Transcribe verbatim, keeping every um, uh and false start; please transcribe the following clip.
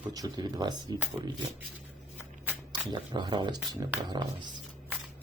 Почути від вас відповіді. Як програлась чи не програлась.